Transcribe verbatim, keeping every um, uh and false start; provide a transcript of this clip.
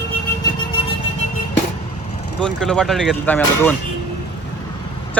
दोन किलो बटाटे घेतले आम्ही आता दोन.